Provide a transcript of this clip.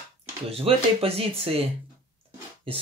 То есть в этой позиции, если